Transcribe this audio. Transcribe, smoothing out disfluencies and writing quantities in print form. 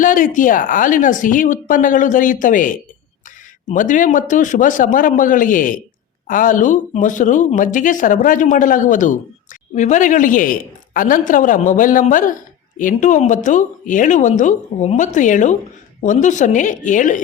ಎಲ್ಲ ರೀತಿಯ ಹಾಲಿನ ಸಿಹಿ ಉತ್ಪನ್ನಗಳು ದೊರೆಯುತ್ತವೆ. ಮದುವೆ ಮತ್ತು ಶುಭ ಸಮಾರಂಭಗಳಿಗೆ ಹಾಲು, ಮೊಸರು, ಮಜ್ಜಿಗೆ ಸರಬರಾಜು ಮಾಡಲಾಗುವುದು. ವಿವರಗಳಿಗೆ ಅನಂತ್ರವರ ಮೊಬೈಲ್ ನಂಬರ್ 897197107.